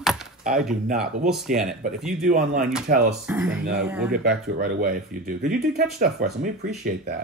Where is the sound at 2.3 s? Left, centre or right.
Right.